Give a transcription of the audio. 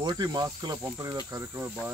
కోటి మాస్కుల పంపిణీల కార్యక్రమం.